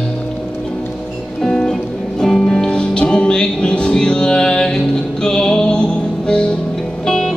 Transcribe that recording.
Don't make me feel like a ghost.